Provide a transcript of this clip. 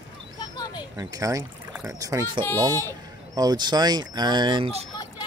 Okay, about 20 foot long, I would say, and